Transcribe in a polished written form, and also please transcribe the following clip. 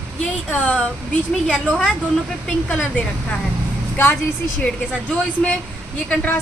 ये बीच में येलो है, दोनों पे पिंक कलर दे रखा है गाजरी सी शेड के साथ। जो इसमें ये कंट्रास्ट।